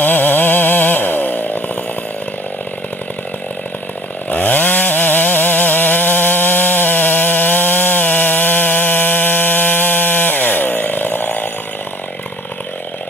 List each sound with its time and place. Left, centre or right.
0.0 s chainsaw: left
4.3 s chainsaw: left